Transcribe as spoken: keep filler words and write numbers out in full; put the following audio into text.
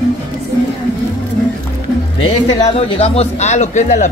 De este lado llegamos a lo que es la